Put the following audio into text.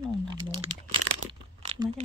나 먹으면 돼.